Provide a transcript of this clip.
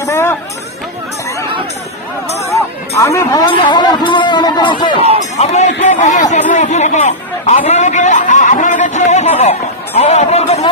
আমি ভলণ্টিয়াৰসকলে উঠিবলৈ অনুৰোধ জনাইছো। আপোনালোকে কিয় বহি আছে? আপোনালোকে উঠি থাকক। আপোনালোকে থিয় হৈ থাকক আৰু আপোনালোকে।